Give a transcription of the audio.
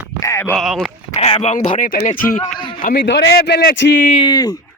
এবং এবং ধরে ফেলেছি, আমি ধরে ফেলেছি।